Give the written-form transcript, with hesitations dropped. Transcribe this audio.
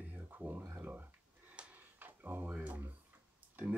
Det her corona-halløj. Og den